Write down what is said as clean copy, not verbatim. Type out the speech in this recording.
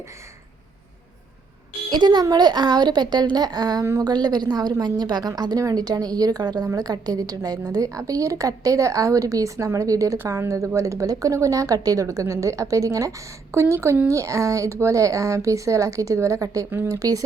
ഇത് നമ്മൾ ആ ഒരു പെറ്റലിന്റെ മുകളിൽ വരുന്ന ആ ഒരു മഞ്ഞ ഭാഗം, അതിന് വേണ്ടിയിട്ടാണ് ഈ ഒരു കളർ നമ്മൾ കട്ട് ചെയ്തിട്ടുണ്ടായിരുന്നത്. അപ്പോൾ ഈ ഒരു കട്ട് ചെയ്ത ആ ഒരു പീസ് നമ്മൾ വീഡിയോയിൽ കാണുന്നത് പോലെ ഇതുപോലെ കുനു കുനാ കട്ട് ചെയ്ത് കൊടുക്കുന്നുണ്ട്. അപ്പോൾ ഇതിങ്ങനെ കുഞ്ഞി കുഞ്ഞി ഇതുപോലെ പീസുകളാക്കിയിട്ട് ഇതുപോലെ പീസ്.